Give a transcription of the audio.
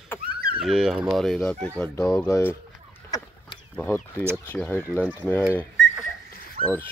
ये हमारे इलाके का डॉग है, बहुत ही अच्छी हाइट लेंथ में है और।